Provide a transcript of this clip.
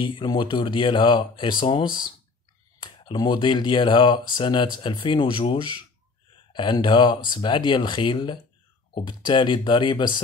الموتور ديالها essence، الموديل ديالها سنة 2002، عندها 7 ديال الخيل، وبالتالي الضريبة.